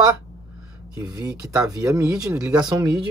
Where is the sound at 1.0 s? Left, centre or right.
Centre.